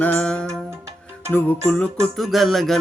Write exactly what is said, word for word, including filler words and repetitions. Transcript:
నువ్వు కులుకుతు గలగల.